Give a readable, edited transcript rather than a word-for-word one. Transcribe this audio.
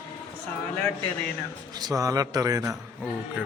Sala Terrena. Sala Terrena, okay.